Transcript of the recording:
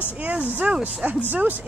Is Zeus, and Zeus